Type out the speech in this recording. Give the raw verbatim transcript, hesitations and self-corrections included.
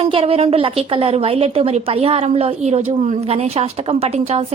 సంఖ్య ఇరవై రెండు, lucky colour violet. మరి పరిహారంలో ఈ రోజు గణేశాష్టకం పఠించాల్సి.